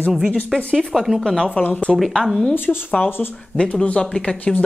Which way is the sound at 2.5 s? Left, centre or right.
Left.